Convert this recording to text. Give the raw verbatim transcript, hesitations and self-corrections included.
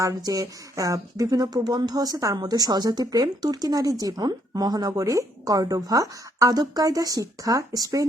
যে বিভিন্ন প্রবন্ধ আছে তার মধ্যে স্বজাতি প্রেম, তুর্কি নারী জীবন, মহানগরী, কর্ডোভা, আদব কায়দা শিক্ষা, স্পেন।